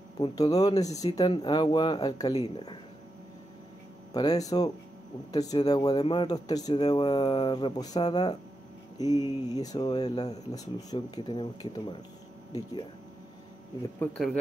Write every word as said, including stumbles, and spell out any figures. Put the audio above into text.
Punto dos, necesitan agua alcalina. Para eso, un tercio de agua de mar, dos tercios de agua reposada, y eso es la, la solución que tenemos que tomar, líquida. Y después cargar.